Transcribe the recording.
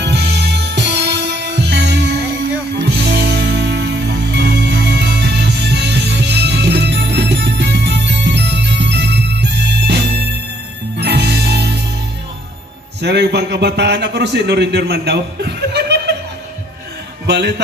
Siring pang kabataan, ako ro sinurinder man daw. Balita.